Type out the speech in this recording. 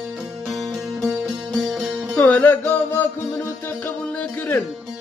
Wele gava ku min û te qebûl nekirin.